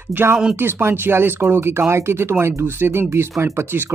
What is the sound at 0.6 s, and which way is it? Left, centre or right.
Speech, right.